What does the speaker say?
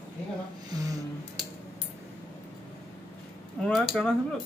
ٹھیک ہے نا؟ ہن ایہہ کہنا سی۔